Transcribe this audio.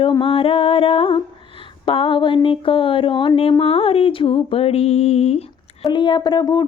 મારા રામ, પાવન કરો ને મારી ઝૂંપડી. બોલ્યા પ્રભુ.